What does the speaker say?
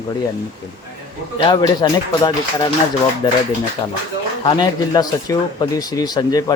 यांनी केली. यावेळेस अनेक पदाधिकाऱ्यांना जबाबदाऱ्या देण्यात आल्या. ठाणे जिल्हा सचिवपदी श्री संजय पाटील.